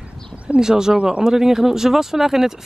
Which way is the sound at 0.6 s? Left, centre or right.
Centre.